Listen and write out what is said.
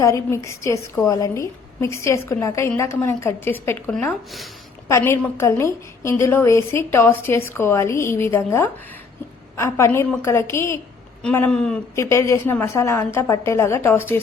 ఒకసారి మిక్స్ చేసుకోవాలండి. మిక్స్ చేసుకున్నాక ఇందాక మనం కట్ చేసి పెట్టుకున్న పన్నీర్ ముక్కల్ని ఇందులో వేసి టాస్ చేసుకోవాలి. ఈ విధంగా ఆ పన్నీర్ ముక్కలకి మనం ప్రిపేర్ చేసిన మసాలా అంతా పట్టేలాగా టాస్.